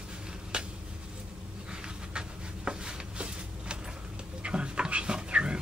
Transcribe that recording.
Try and push that through.